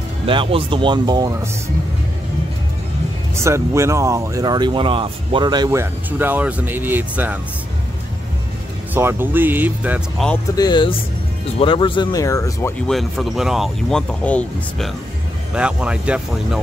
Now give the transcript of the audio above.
That was the one bonus. Said win all. It already went off. What did I win? $2.88. So I believe that's all it is, is whatever's in there is what you win for the win all. You want the hold and spin. That one I definitely know.